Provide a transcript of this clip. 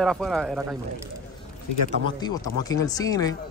Era afuera, era Caimán. Así que estamos activos, estamos aquí en el cine.